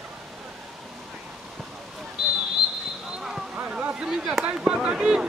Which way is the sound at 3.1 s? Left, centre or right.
Centre.